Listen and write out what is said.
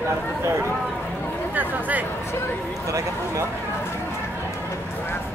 Could I get some milk?